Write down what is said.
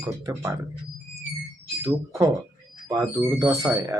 করতে পারে। দুঃখ বা দুর্দশায়।